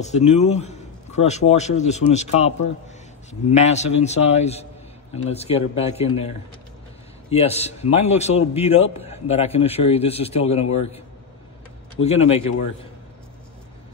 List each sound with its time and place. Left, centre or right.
0.0 s a man's voice: left
12.0 s a man's voice: centre